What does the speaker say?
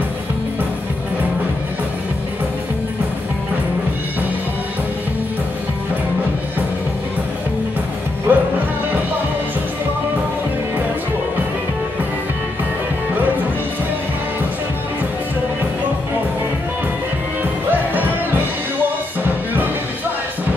Well, having a ball, just a ball on the dance floor. Well, the room's really hot, 1974. Well, he looked at me once, he looked at me twice.